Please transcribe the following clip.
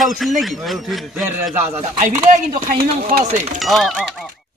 উঠিল নেকি? দে দে, যা যা যা, আহিবি দে, কিন্তু খাহী মাংস আছে। অ।